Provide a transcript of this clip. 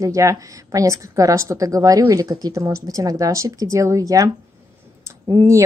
Я по несколько раз что-то говорю или какие-то, может быть, иногда ошибки делаю, я не